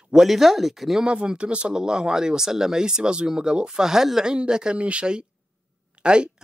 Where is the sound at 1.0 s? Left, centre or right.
Right.